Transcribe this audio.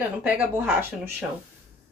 Não pega borracha no chão.